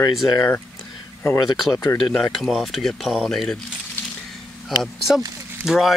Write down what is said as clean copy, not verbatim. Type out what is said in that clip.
There are where the Calyptra did not come off to get pollinated. Some